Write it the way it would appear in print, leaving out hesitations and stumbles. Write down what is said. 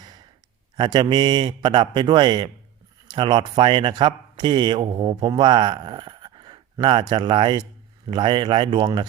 อาจจะมีประดับไปด้วย หลอดไฟนะครับ ที่โอ้โหผมว่า น่าจะหลายหลายหลายดวงนะ